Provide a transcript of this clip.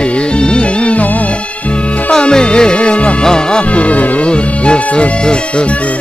の雨が降る。